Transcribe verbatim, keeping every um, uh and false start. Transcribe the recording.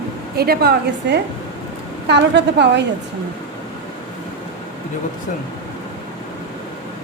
এটা পাওয়া গেছে, কালোটা তো পাওয়াই যাচ্ছে না। ভিডিও করতেছেন?